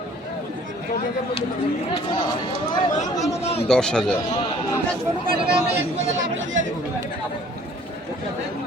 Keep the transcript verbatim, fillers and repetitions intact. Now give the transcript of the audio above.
দশ হাজার।